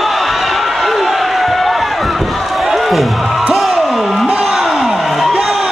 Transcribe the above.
Oh my God!